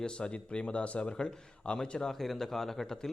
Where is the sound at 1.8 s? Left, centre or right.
Left.